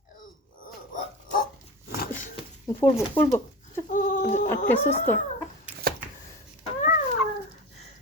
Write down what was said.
পড়বো পড়বো, আটকেছিস তো।